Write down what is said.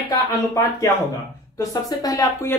का अनुपात क्या होगा। तो सबसे पहले आपको यह